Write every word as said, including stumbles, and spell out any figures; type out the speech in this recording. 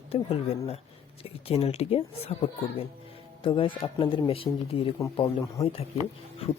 ভুলবেন না, এই চ্যানেলটিকে সাপোর্ট করবেন। তো গাইস, আপনাদের মেশিন যদি এরকম প্রবলেম হয়ে থাকে।